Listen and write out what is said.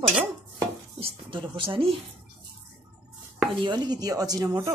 हो, धोलो खुर्सानी अनि यो अलिकति अजिनोमोटो।